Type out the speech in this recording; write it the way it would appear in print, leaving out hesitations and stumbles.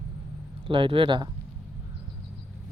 Light వెయిటా?